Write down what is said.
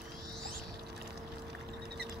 (no speech)